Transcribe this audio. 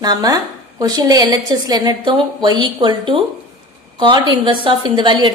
நாம கொஸ்டின்ல LHSல என்ன எடுத்தோம்? Y equal to cot inverse of இந்த வேல்யூ.